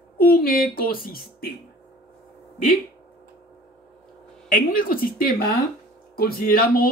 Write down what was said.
Un ecosistema. Bien, en un ecosistema consideramos